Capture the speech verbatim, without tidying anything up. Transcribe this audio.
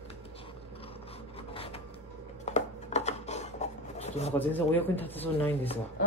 ちょっとなんか全然お役に立てそうにないんですが。